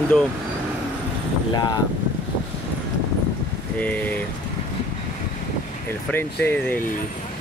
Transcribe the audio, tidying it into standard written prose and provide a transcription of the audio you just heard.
El frente del